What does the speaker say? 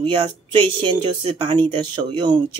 主要最先就是把你的手用。